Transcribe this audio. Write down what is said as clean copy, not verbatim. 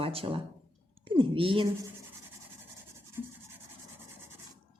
Бачила. Пінгвін.